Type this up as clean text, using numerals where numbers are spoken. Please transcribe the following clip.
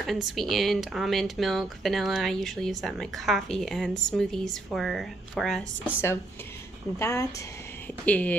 Unsweetened almond milk, vanilla. I usually use that in my coffee and smoothies for us. So that is.